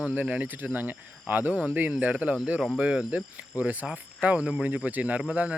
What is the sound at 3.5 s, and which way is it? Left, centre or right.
Speech, right.